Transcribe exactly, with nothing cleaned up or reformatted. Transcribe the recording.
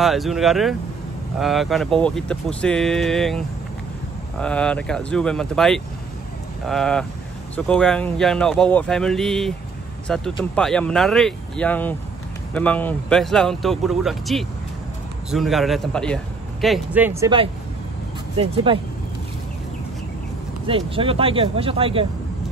Zoo Negara uh, kerana bawa kita pusing uh, dekat zoo, memang terbaik. Uh, so korang yang nak bawa family, satu tempat yang menarik, yang memang best lah untuk budak-budak kecil, Zoo Negara adalah tempat dia. Okay, Zain, say bye. Zain, say bye. Zain, show your tiger. Where's your tiger?